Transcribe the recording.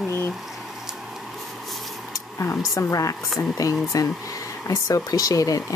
Me some racks and things, and I so appreciate it.